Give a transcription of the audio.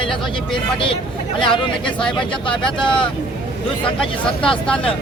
कैलासवासी पेन पाटील आणि अरुण नके साहेबांच्या ताब्यात दूध संघाची सत्ता असताना.